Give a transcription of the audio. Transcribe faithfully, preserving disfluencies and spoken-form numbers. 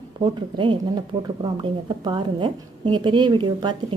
போட்டிருக்கிறேன். என்னென்ன போட்டிருக்கிறோம் அப்படிங்கிறத பாருங்கள். நீங்கள் பெரிய வீடியோ பார்த்துட்டீங்க.